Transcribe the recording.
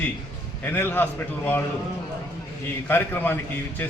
NL hospital వాళ్ళు ఈ కార్యక్రమానికి.